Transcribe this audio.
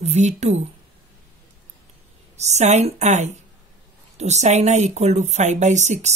V2 sine I, તો sine I equal to 5 by 6.